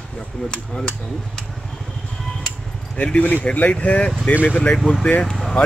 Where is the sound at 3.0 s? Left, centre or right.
Left.